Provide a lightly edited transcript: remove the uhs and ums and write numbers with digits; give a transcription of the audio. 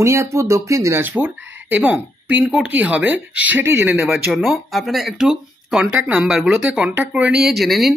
বুনিয়াদপুর, দক্ষিণ দিনাজপুর এবং পিনকোড কী হবে সেটি জেনে নেওয়ার জন্য আপনারা একটু কন্ট্যাক্ট নাম্বারগুলোতে কন্ট্যাক্ট করে নিয়ে জেনে নিন।